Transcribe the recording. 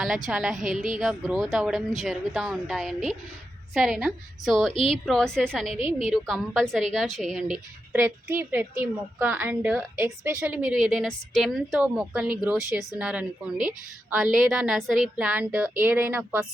చాలా చాలా హెల్తీగా గ్రోత్ అవ్వడం జరుగుతూ ఉంటాయండి. సరేనా? సో ఈ ప్రాసెస్ అనేది మీరు కంపల్సరీగా చేయండి. ప్రతి ప్రతి మొక్క అండ్ ఎస్పెషల్లీ మీరు ఏదైనా స్టెమ్తో మొక్కల్ని గ్రోత్ చేస్తున్నారనుకోండి, లేదా నర్సరీ ప్లాంట్ ఏదైనా ఫస్ట్.